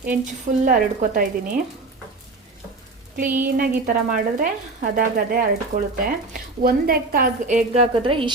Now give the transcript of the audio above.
ಹೆಂಚು ಫುಲ್ ಹರಡ್ಕೋತಾ ಇದ್ದೀನಿ. ಕ್ಲೀನಾಗಿ ಈ ಥರ ಮಾಡಿದ್ರೆ ಅದಾಗದೇ ಹರಡ್ಕೊಳ್ಳುತ್ತೆ. ಒಂದು ಎಗ್ ಹಾಕಿದ್ರೆ.